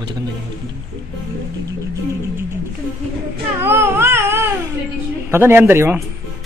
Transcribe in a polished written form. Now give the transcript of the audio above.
पता नहीं अंदर ही वहाँ।